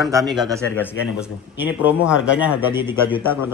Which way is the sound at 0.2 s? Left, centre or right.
Centre.